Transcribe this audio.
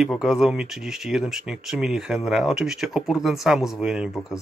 Pokazał mi 31,3 mH. Oczywiście opór ten sam uzwojenia mi pokazał.